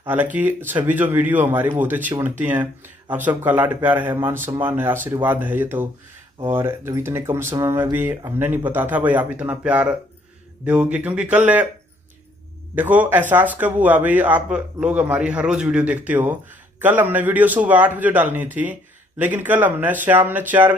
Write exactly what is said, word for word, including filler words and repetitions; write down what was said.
हालांकि सभी जो वीडियो हमारी बहुत अच्छी बनती हैं, आप सबका लाड प्यार है, मान सम्मान है, आशीर्वाद है ये तो। और जब इतने कम समय में भी हमने नहीं पता था भाई आप इतना प्यार दोगे, क्योंकि कल देखो एहसास कब हुआ भाई, आप लोग हमारी हर रोज वीडियो देखते हो। कल हमने वीडियो सुबह आठ बजे डालनी थी, लेकिन कल हमने शाम ने चार।